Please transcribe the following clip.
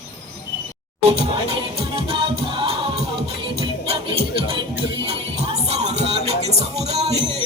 సమరానికి సముదాయే.